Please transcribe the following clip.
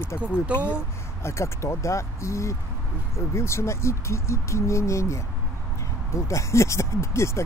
Такую Кокто. Кокто, да, и Вилсона «Икки, Икки, не-не-не». Был, да, есть.